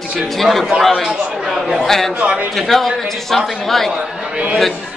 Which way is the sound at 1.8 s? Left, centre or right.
Centre.